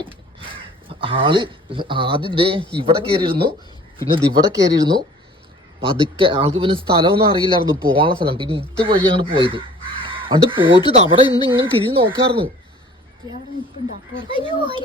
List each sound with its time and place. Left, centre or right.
0.0 s crow: right
2.7 s speech: right
11.0 s speech: centre
11.4 s speech: centre
14.2 s speech: right